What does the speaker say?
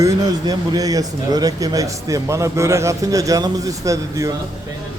Köyünü özleyen buraya gelsin. Börek yemek isteyen. Bana börek atınca canımız istedi diyor.